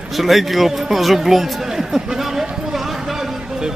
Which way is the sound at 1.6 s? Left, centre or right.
Centre.